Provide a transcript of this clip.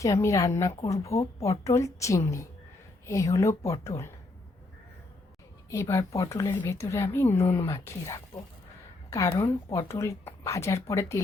আমি রান্না করব পটল চিংড়ি। এই হলো পটল। এবার পটলের ভেতরে আমি নুন মাখিয়ে রাখবো, কারণ পটল ভাজার পরে তেল।